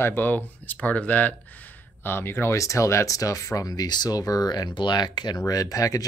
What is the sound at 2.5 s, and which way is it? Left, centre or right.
Speech, left.